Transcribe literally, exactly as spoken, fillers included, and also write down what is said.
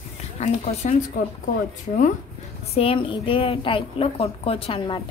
అన్ని questions కొట్టుకోవచ్చు. Same ఇదే టైప్లో కొట్టుకోవచ్చు అనమాట.